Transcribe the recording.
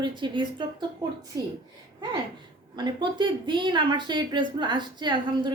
করেছি, রিস্টক তো করছি। হ্যাঁ, মানে প্রতিদিন আমার সেই ড্রেসগুলো আসছে, আলহামদুলিল্লাহ।